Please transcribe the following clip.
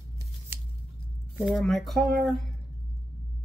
For my car.